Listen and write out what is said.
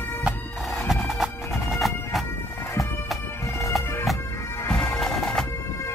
(no speech)